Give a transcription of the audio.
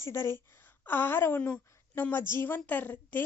ಆಹಾರವನ್ನು ನಮ್ಮ ಜೀವಂತ.